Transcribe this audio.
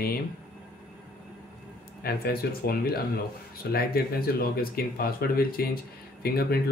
Name, and friends, your phone will unlock. So like that friends, your lock screen password will change, fingerprint.